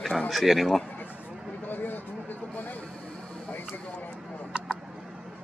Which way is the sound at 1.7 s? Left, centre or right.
Left.